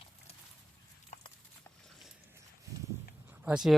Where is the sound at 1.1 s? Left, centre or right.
Left.